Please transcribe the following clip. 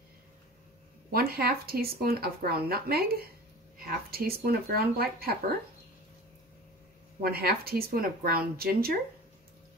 1/2 teaspoon of ground nutmeg, half teaspoon of ground black pepper, 1/2 teaspoon of ground ginger,